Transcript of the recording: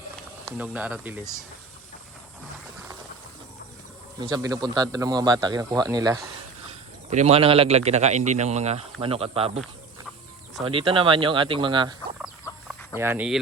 Hinog na aratilis. Minsan pinupuntahan ito ng mga bata, kinukuha nila. Pero yung mga nangalaglag, kinakain din ng mga manok at pabo. So dito naman yung ating mga, ayan,